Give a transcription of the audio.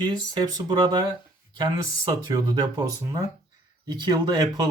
Biz Hepsiburada kendisi satıyordu deposundan. 2 yılda Apple.